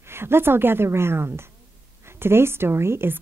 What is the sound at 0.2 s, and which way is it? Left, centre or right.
A woman's voice, right.